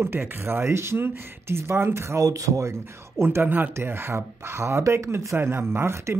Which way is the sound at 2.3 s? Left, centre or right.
Right.